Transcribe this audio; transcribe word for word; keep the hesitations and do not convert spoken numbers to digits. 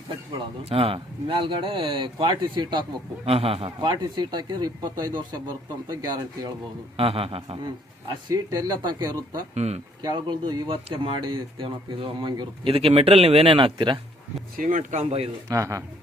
ಕಟ್ಬಿಡೋದು. ಹಾಂ ಮೇಲ್ಗಡೆ quality seat ಹಾಕ್ಬೇಕು. ಹಾಂ ಹಾಂ ಹಾಂ ಕ್ವಾಲಿಟಿ ಸೀಟ್ ಹಾಕಿದ್ರೆ ಇಪ್ಪತ್ತೈದು ವರ್ಷ ಬರುತ್ತಂತ ಗ್ಯಾರಂಟಿ ಹೇಳ್ಬೋದು. ಹಾಂ ಹಾಂ ಹಾಂ ಹಾಂ ಹ್ಮ್ ಆ ಸೀಟ್ ಎಲ್ಲ ತನಕ ಇರುತ್ತೆ. ಹ್ಞೂ ಕೆಳಗಳ್ದು ಇವತ್ತೇ ಮಾಡಿ ಏನಪ್ಪ ಇದು ಅಮ್ಮಂಗಿರುತ್ತೆ. ಇದಕ್ಕೆ ಮೆಟೀರಿಯಲ್ ನೀವು ಏನೇನು ಹಾಕ್ತೀರಾ? ಸಿಮೆಂಟ್ ಕಾಂಬ ಇದು. ಹಾಂ ಹಾಂ.